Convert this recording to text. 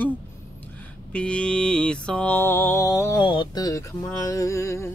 ពីសទៅខ្មៅ។